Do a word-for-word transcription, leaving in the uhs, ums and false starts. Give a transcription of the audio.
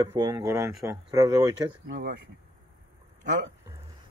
Ciepłą, gorącą. Prawda, Wojtek? No właśnie. Ale